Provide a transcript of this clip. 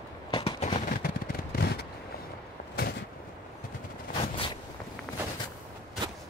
(no speech)